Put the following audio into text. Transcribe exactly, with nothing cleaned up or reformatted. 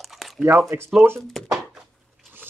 Yelp Explosion.